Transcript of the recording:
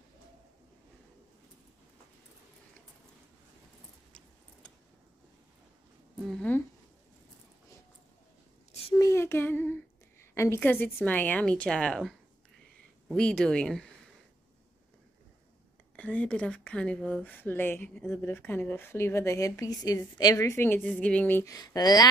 It's me again. And because it's Miami, child, we doing a little bit of carnival flair, a little bit of carnival flavor. The headpiece is everything. It is giving me life.